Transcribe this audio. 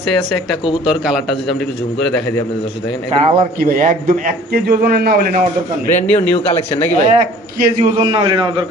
আছে একটা কবুতর, কালারটা যদি আমরা একটু জুম করে দেখাই দিই আপনাদের দর্শক দেখেন। কালার কি ভাই, একদম 1 কেজি ওজনের না হলে নেওয়ার দরকার নেই। Brand new new collection নাকি ভাই? 1 কেজি ওজন না হলে নেওয়ার দরকার।